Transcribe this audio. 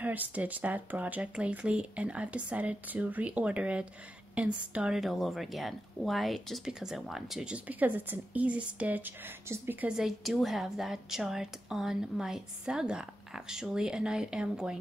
Her stitch that project lately, and I've decided to reorder it and start it all over again. Why? Just because I want to, just because it's an easy stitch, just because I do have that chart on my Saga actually, and I am going